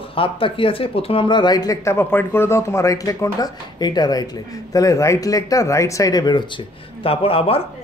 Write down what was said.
হাতটা কি আছে, প্রথমে আমরা রাইট লেগটা আবার পয়েন্ট করে দাও, তোমার রাইট লেগ কোনটা, এইটা রাইট লেগ। তাহলে রাইট লেগটা রাইট সাইডে বেরোচ্ছে, তারপর আবার।